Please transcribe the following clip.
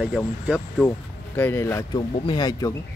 Dòng chớp chuồng, cây này là chuồng 42 chuẩn.